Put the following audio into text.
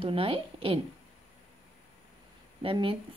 3යි n. දැන් මේ